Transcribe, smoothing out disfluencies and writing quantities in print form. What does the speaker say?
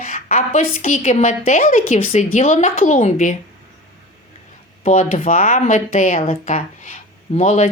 А по скільки метеликів сиділо на клумбі? По два метелика. Молодці.